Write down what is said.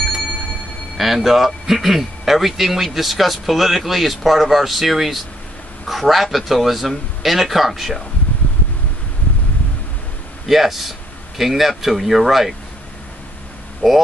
And everything we discuss politically is part of our series, Crapitalism in a Conch Shell. Yes, King Neptune, you're right. All